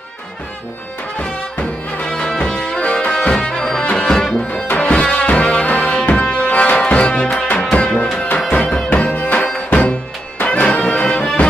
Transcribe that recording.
(no speech)